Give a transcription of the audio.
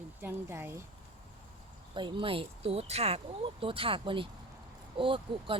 เป็นจั่งใด ใบไม้โตทาก โอ้ โตทากบ่นี่ โอ้ กุก่อน